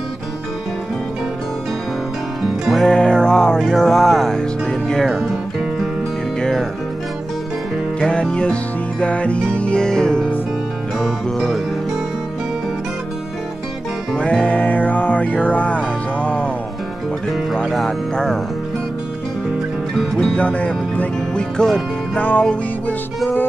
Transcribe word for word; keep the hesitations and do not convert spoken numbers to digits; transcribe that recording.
Where are your eyes, little girl, little girl? Can you see that he is no good? Where are your eyes, oh, my little bright-eyed pearl? We've done everything we could, and all we withstood.